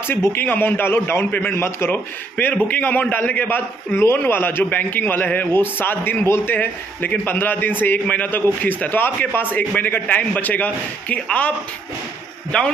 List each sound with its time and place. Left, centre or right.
0.1 s a man's voice: left
12.5 s a man's voice: centre